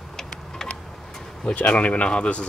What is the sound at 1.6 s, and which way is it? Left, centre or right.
Speech, left.